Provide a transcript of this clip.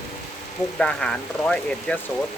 มุกดาหารร้อยเอ็ดยโสธ